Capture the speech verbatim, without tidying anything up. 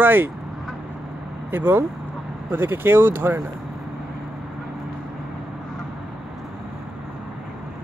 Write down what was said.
এবং ওদেরকে কেউ ধরে না।